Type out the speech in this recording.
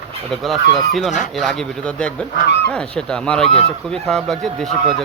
ওটা গলা ছিল না, এর আগে ভিডিওটা দেখবেন। হ্যাঁ, সেটা মারা গিয়েছে, খুবই খারাপ লাগছে। দেশি প্রজাতি।